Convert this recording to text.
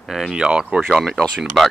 And you all, of course, you all seen the back.